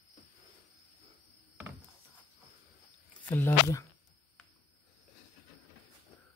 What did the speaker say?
ثلاجة.